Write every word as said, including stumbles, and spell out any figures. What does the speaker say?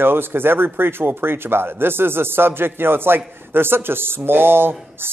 Knows, 'cause every preacher will preach about it. This is a subject, you know, it's like there's such a small